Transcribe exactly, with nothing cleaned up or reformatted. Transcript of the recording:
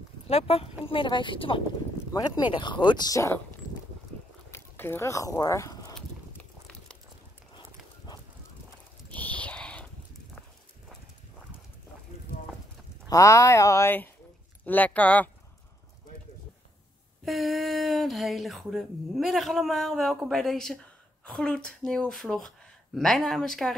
Lopen in het midden, wijfje, toe maar. Maar het midden, goed zo. Keurig hoor. Ja. Hi, hi. Lekker. Een hele goede middag allemaal. Welkom bij deze gloednieuwe vlog. Mijn naam is Karin.